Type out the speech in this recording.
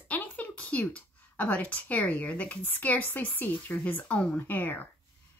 Anything cute about a terrier that could scarcely see through his own hair?